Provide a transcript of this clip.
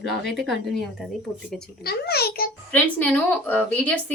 Blog అయితే continue అవుతుంది, పూర్తిగా చూడండి. ఫ్రెండ్స్, నేను వీడియోస్.